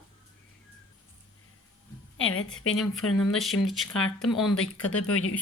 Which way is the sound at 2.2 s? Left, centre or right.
Left.